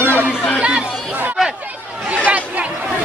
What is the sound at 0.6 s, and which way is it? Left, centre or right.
Chatter, right.